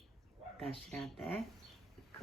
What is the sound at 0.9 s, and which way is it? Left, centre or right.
Speech, centre.